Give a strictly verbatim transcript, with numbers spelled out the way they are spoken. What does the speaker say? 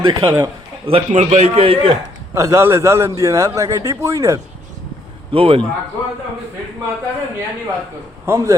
દેખાડે લક્ષ્મણભાઈ કે કે આ ઝાલે ઝાલે ને દે હાથના કઈ ટીપું ને જોવેલી. સમજાય.